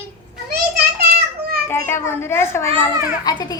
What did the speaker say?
Tata বন্ধুরা, সবাই ভালো থাকে। আচ্ছা ঠিক।